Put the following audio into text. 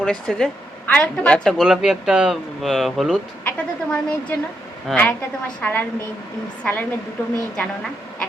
এসছে যে, আর একটা একটা গোলাপি, একটা হলুদ। একটা তো তোমার মেয়ের জন্য, হ্যাঁ। আর একটা তোমার শালার মেয়ে। শালার মেয়ে দুটো মেয়ে জানো না?